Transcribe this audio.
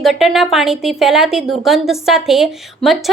ગટરના પાણીથી ફેલાતી દુર્ગંધ સાથે મચ્છર.